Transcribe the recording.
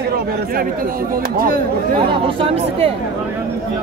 Xursandmisiz?